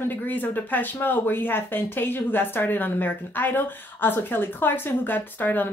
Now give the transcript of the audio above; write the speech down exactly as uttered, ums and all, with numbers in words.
Degrees of Depeche Mode, where you have Fantasia, who got started on American Idol, also Kelly Clarkson, who got started on